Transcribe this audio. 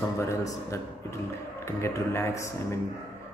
Somewhere else that it can get relaxed. I mean,